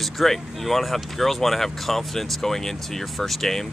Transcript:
It's great. You want to have girls want to have confidence going into your first game.